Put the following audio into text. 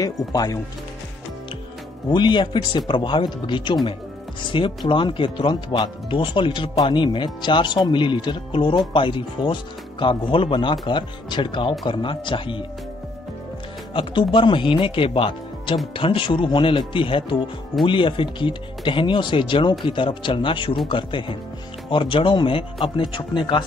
उपायों की। Woolly aphid से प्रभावित बगीचों में सेब तुड़ान के तुरंत बाद 200 लीटर पानी में 400 मिलीलीटर क्लोरोपाइरीफॉस का घोल बनाकर छिड़काव करना चाहिए। अक्टूबर महीने के बाद जब ठंड शुरू होने लगती है तो वूली एफिड कीट टहनियों से जड़ों की तरफ चलना शुरू करते हैं और जड़ों में अपने छुपने का।